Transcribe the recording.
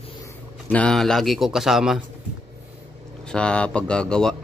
Na lagi ko kasama sa paggagawa.